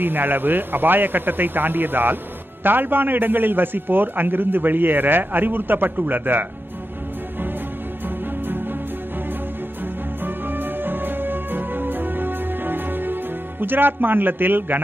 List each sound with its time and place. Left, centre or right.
0.0 s a man's voice: right
10.2 s music: right